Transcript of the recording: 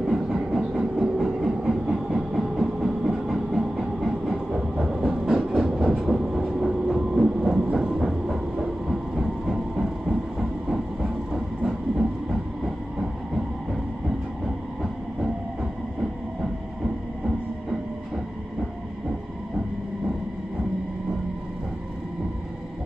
(no speech)